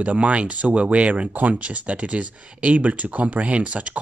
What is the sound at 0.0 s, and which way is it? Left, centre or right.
Speech, right.